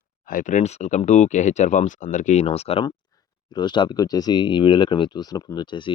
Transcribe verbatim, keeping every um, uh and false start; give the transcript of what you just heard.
Hi friends, welcome to K H R farms. అందరికీ నమస్కారం. ఈరోజు టాపిక్ వచ్చేసి ఈ వీడియోలో ఇక్కడ మీరు చూస్తున్న పుంజు వచ్చేసి.